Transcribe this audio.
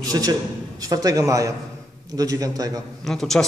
4 maja do 9. No to czas.